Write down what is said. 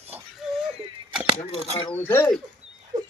કેમ રોટલા રોવે છે?